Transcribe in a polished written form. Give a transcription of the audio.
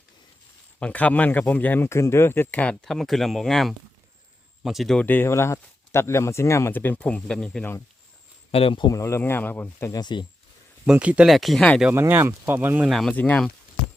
บังคับมันครับผมอย่าให้มันขึ้นเด้อเด็ดขาดถ้ามันขึ้นแล้วบ่งาม มันสิโดเดเวลาตัดแล้วมันสิงามมันจะเป็นพุ่มแบบนี้พี่น้อง เริ่มพุ่มแล้วเริ่มงามแล้วครับผมแต่จังซี่ เบิ่งขี้ตะแรกขี้หายเดี๋ยวมันงามเพราะมันมื้อหน้ามันสิงาม